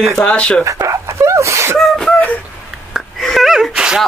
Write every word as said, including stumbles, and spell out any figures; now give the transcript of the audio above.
In het haasje. Ja.